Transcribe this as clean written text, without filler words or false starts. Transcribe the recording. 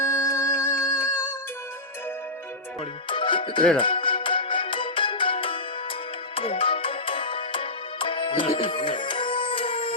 റെഡിയാ?